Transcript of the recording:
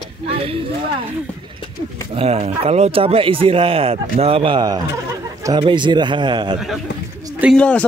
Nah, kalau capek istirahat, enggak apa. Capek istirahat. Tinggal.